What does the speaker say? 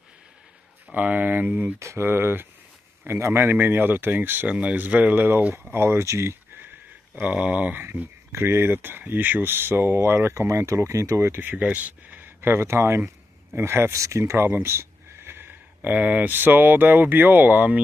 and many, many other things, and there's very little allergy created issues. So I recommend to look into it if you guys have a time and have skin problems. So that will be all.